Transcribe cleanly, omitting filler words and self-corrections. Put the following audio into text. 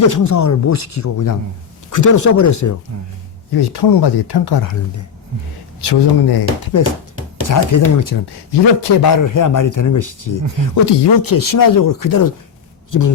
형상화를 못 시키고 그냥 그대로 써버렸어요. 이것이 평론가들이 평가를 하는데 조정래 태백 대장경처럼 이렇게 말을 해야 말이 되는 것이지 어떻게 이렇게 신화적으로 그대로 이게 무슨.